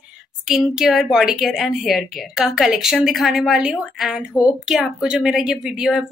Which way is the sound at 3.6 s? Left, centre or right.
Centre.